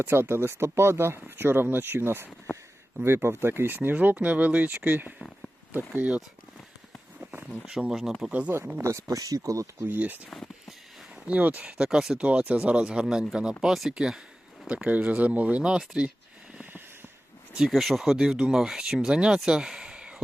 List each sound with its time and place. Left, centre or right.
0.0 s speech: right
7.8 s speech: centre
8.2 s speech: right
8.8 s speech: right
9.8 s speech: right
11.3 s speech: right
11.8 s speech: centre
12.2 s speech: right
14.7 s speech: right
17.7 s speech: centre
19.4 s a sound: centre